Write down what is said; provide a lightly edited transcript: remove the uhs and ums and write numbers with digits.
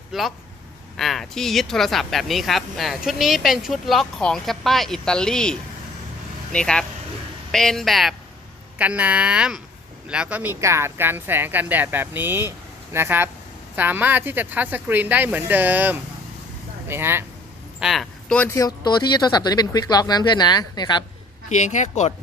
ล็อก ที่ยึดโทรศัพท์แบบนี้ครับชุดนี้เป็นชุดล็อกของ Kappa อิตาลี นี่ครับ เป็นแบบ กันน้ำแล้วก็มีการ์ดกันแสงกันแดดแบบนี้นะครับ สามารถที่จะ touch screen ได้เหมือนเดิม นี่ฮะ ตัวที่ยึดโทรศัพท์ตัวนี้เป็น quick lock นั้นเพื่อนนะนี่ครับ เพียงแค่กด